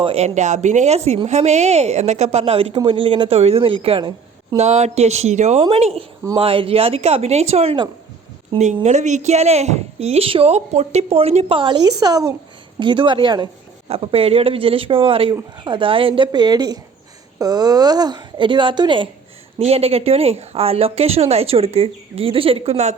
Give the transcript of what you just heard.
എന്റെ അഭിനയ സിംഹമേ എന്നൊക്കെ പറഞ്ഞ് അവർക്ക് മുന്നിൽ ഇങ്ങനെ തൊഴുത് നിൽക്കുകയാണ്. നാട്യ ശിരോമണി, മര്യാദയ്ക്ക് അഭിനയിച്ചോളണം. നിങ്ങൾ വീക്കിയാലേ ഈ ഷോ പൊട്ടിപ്പൊളിഞ്ഞ് പാളീസാവും, ഗീതു പറയാണ്. അപ്പോൾ പേടിയോടെ വിജയലക്ഷ്മി അമ്മ പറയും, അതാ എന്റെ പേടി. ഓ എടി നാത്തൂനെ, നീ എന്റെ കെട്ടിയോനെ ആ ലൊക്കേഷൻ ഒന്ന് അയച്ചു കൊടുക്ക്. ഗീതു ശരിക്കും.